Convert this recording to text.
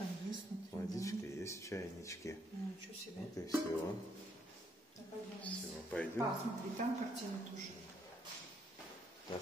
Водички есть, чайнички. Ничего себе. Вот и все. Все, пойдем. А, смотри, там картина тоже.